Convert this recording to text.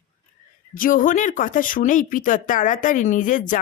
যোহনের কথা শুনেই পিতর তাড়াতাড়ি নিজের